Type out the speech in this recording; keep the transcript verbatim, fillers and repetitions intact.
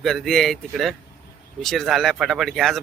गर्दी आहे तिकडे, उशीर झालाय, फटाफट घ्याच.